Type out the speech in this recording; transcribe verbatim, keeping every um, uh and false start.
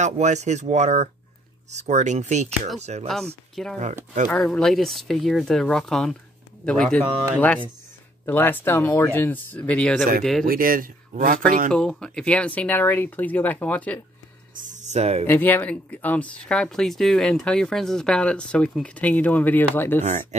Was his water squirting feature. Oh, so let's um, get our oh, oh. our latest figure, the Rokkon, that we did the last the last um Origins yeah. video that so we did. We did Rokkon. It was pretty cool. If you haven't seen that already, please go back and watch it. So, and if you haven't um, subscribed, please do, and tell your friends about it so we can continue doing videos like this. All right.